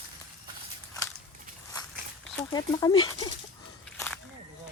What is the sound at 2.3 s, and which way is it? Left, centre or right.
Speech, centre.